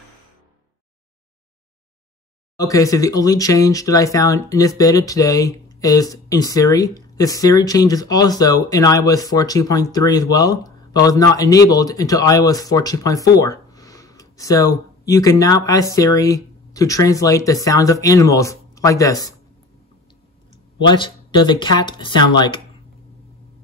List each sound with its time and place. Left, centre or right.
2.5 s speech: centre
20.8 s speech: centre